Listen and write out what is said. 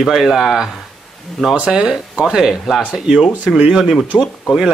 Vậy là nó sẽ có thể là sẽ yếu sinh lý hơn đi một chút, có nghĩa là.